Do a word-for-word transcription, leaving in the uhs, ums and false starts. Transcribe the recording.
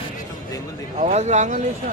ఆవాజ్ రాగానే.